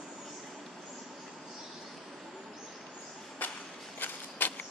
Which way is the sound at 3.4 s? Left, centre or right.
Left.